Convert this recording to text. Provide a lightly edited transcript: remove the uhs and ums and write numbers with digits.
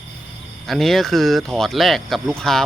อันนี้ก็คือถอดแลกกับลูกค้า